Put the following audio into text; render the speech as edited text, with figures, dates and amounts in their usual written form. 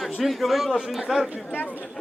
Жінка виділа, що він в церкві був.